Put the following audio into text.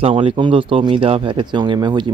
अस्सलाम दोस्तों, उम्मीद है आप खैरियत से होंगे। मैं हूं जी।